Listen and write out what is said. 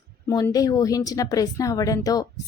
ముందే ఊహించిన ప్రశ్న అవడంతో.